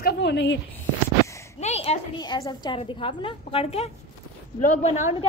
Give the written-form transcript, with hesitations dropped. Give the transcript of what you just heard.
का फोन है ये। नहीं ऐसे नहीं, ऐसा चेहरा दिखा अपना पकड़ के ब्लॉग बनाओ।